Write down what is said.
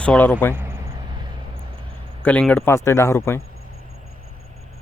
16 रुपये. कलिंगड 5 ते 10 रुपये.